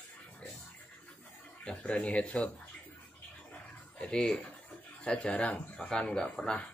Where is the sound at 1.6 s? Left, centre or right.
Centre.